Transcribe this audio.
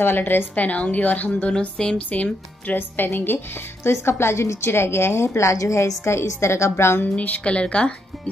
वाला ड्रेस पहनाऊंगी और हम दोनों same same dress पहनेंगे। तो इसका प्लाजो नीचे रह गया है। प्लाजो है इसका इस तरह का ब्राउनिश कलर का।